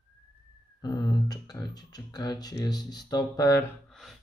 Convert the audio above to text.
Czekajcie, czekajcie, jest i stoper.